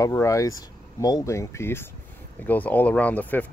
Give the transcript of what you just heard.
Rubberized molding piece. It goes all around the fifth.